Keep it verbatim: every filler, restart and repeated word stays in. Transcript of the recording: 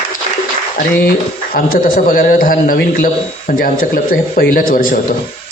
आणि आमचं तसं बघायला गेलं तर हा नवीन क्लब, म्हणजे आमच्या क्लबचं हे पहिलंच वर्ष होतं.